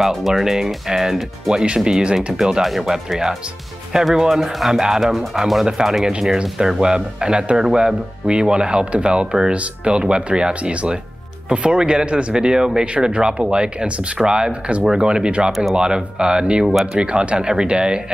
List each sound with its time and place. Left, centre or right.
0.0 s speech: centre
6.6 s speech: centre
10.5 s speech: right
12.8 s speech: right